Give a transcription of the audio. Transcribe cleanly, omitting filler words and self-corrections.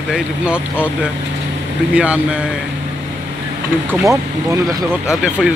כדי לבנות עוד בניין במקומו. בואו נלך לראות עד איפה.